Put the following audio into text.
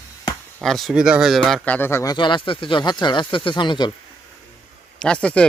আর সুবিধা হয়ে যাবে, আর কাদা থাকবে না। চল আস্তে আস্তে চল, হাত ছাড়, আস্তে আস্তে সামনে চল, আস্তে আস্তে।